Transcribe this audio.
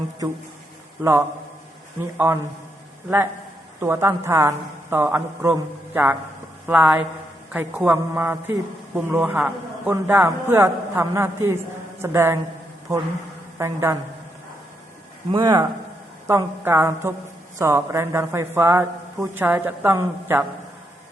จุหลอดนีออน และตัวต้านทานต่ออนุกรมจากปลายไขควงมาที่ปุ่มโลหะก้นด้ามเพื่อทำหน้าที่แสดงผลแรงดัน เมื่อต้องการทดสอบแรงดันไฟฟ้า ผู้ใช้จะต้องจับ